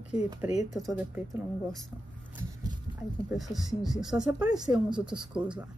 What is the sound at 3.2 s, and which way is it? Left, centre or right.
Speech, centre.